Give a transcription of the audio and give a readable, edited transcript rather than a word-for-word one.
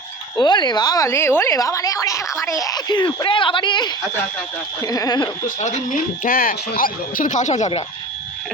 ওরে বাবা রে, ওরে বাবা রে, ওরে বাবা রে, ওরে বাবা রে। আচ্ছা আচ্ছা আচ্ছা আচ্ছা, তো সারাদিন মিল। হ্যাঁ, শুধু খাওয়ার সময় ঝগড়া।